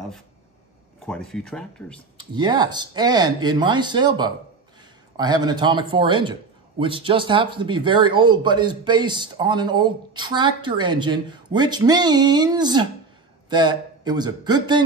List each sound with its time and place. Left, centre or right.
1.0 s speech: centre
2.3 s speech: centre